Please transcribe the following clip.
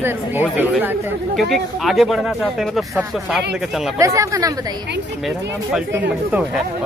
बहुत जरूरी है, क्योंकि आगे बढ़ना चाहते हैं, मतलब सबको साथ लेकर चलना पड़ेगा। वैसे आपका नाम बताइए। मेरा नाम पलटू महतो है।